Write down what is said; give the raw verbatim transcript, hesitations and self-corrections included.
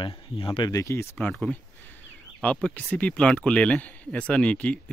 यहाँ पे देखिए इस प्लांट को भी, आप किसी भी प्लांट को ले लें, ऐसा नहीं कि।